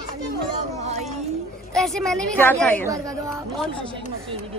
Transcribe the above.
तो ऐसे मैंने भी खा लिया एक क्या था ये? बार का, तो आप और खा।